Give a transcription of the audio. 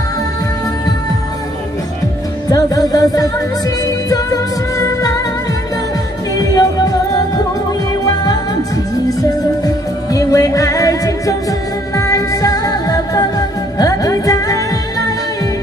早知道伤心总是难免的，你又何苦一往情深？因为爱情总是难舍难分，何必再来？